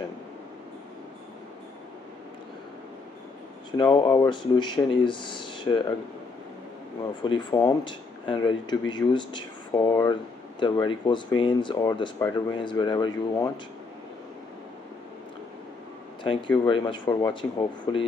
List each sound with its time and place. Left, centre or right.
3.7 s speech: centre
7.2 s speech: centre
16.3 s speech: left